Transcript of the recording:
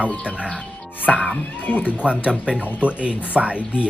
อีกต่างหาก 3. พูดถึงความจำเป็นของตัวเองฝ่ายเดียว